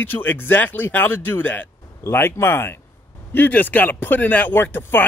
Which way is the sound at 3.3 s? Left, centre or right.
Left.